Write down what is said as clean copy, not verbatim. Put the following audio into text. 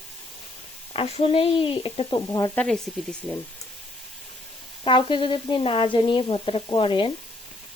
আসলেই একটা তো ভর্তার রেসিপি দিছিলেন। কাউকে যদি আপনি না জানিয়ে ভর্তাটা করেন।